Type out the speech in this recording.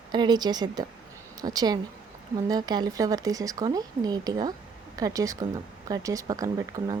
Ready చేసేద్దాం. వచ్చేయండి. ముందుగా క్యాలీఫ్లవర్ తీసేసుకొని నీట్గా కట్ చేసుకుందాం. కట్ చేసి పక్కన పెట్టుకున్నాం.